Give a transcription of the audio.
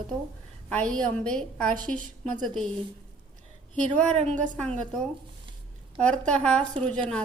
आई अंबे आशिष मज देई. हिरवा रंग सांगतो अर्थ हा सृजना.